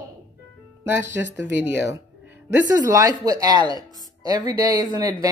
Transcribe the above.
That's just the video. This is Life with Alex. Every day is an adventure.